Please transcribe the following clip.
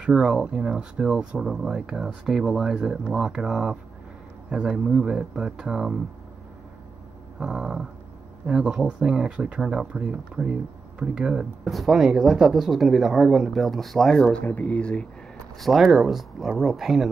Sure, I'll, you know, still sort of like stabilize it and lock it off as I move it, but yeah, the whole thing actually turned out pretty, pretty, pretty good. It's funny because I thought this was going to be the hard one to build and the slider was going to be easy. The slider was a real pain in